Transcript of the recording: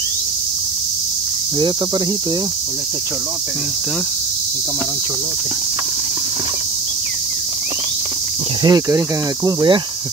Ya está parejito ya. Con este cholote. Ahí está. Un camarón cholote. Ya sé que brincan al cumbo ya.